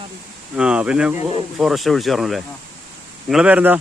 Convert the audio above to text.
ആ, പിന്നെ ഫോറസ്റ്റ് വിളിച്ചു പറഞ്ഞല്ലേ. നിങ്ങളെ പേരെന്താ?